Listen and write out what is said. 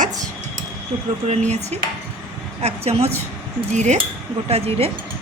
টুকরো করে নিয়েছি, 1 চামচ জিরে, গোটা জিরে।